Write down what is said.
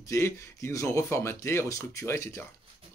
Qui nous ont reformaté, restructuré, etc.